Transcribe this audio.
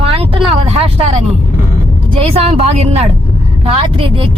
అంటున్నావు కదా hot star అని. జయస్వామి బాగా విన్నాడు. రాత్రి ఇది.